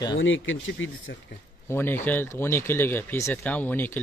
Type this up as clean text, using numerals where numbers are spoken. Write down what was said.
12-chi пятидесятка. 12, 12ligi, пятидесятка ham 12.